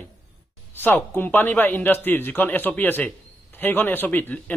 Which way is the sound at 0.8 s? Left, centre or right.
Left.